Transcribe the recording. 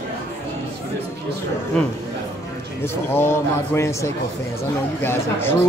This for all my Grand Seiko fans. I know you guys are